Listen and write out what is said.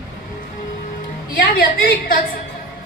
या व्यतिरिक्तच.